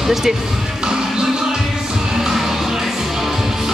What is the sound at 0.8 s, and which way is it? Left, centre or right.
Music, right.